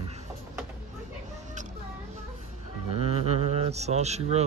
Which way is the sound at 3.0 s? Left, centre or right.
Right.